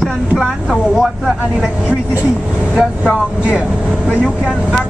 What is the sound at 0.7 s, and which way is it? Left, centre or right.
Speech, centre.